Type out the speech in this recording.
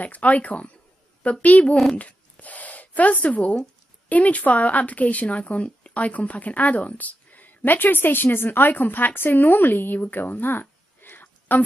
Icon. But be warned. First of all, image file, application icon, icon pack and add-ons. Metro Station is an icon pack, so normally you would go on that.